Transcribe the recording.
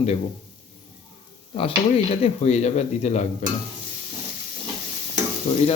দেবো। তো আশা করি এটাতে হয়ে যাবে, আর দিতে লাগবে না। তো এটা।